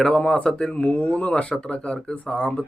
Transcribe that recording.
ഇടവമാസത്തിൽ 3 നക്ഷത്രക്കാർക്ക് സാമ്പത്തിക